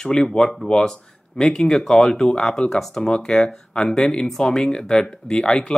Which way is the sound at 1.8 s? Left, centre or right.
Centre.